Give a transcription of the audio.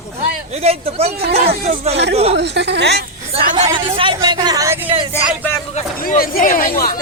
এটাই তো 50 আফসোস মানে তোরা। হ্যাঁ, সাদা যদি সাই পাই না হারা গেলে সাই পাই কাছে।